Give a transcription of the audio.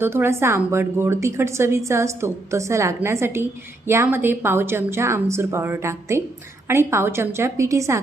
तो थोडासा आंबट, गोड, तिखट चवीचा असतो. तसं लागण्यासाठी यामध्ये पाव चमचा आमचूर पावडर टाकते आणि पाव चमचा पिठी साखर.